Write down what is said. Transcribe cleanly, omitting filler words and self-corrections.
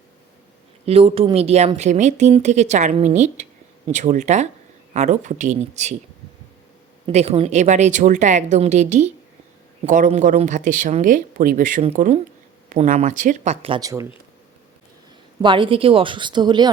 Low to medium ফ্লেমে 3 থেকে 4 minute ঝোলটা আরও ফুটিয়ে নিচ্ছি। দেখুন, এবারে ঝোলটা একদম রেডি। গরম গরম ভাতের সঙ্গে পরিবেশন করুন পোনা মাছের পাতলা ঝোল। বাড়িতে কেউ অসুস্থ হলে।